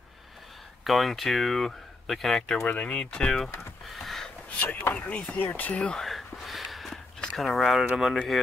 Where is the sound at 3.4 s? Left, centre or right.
Left.